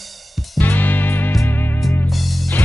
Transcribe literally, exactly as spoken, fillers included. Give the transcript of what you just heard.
(no speech)